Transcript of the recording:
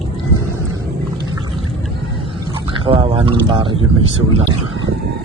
Kawawa ng barrio may sulat.